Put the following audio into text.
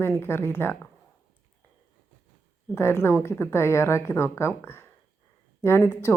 എനിക്കറിയില്ല. എന്തായാലും നമുക്കിത് തയ്യാറാക്കി നോക്കാം. ഞാനിത്.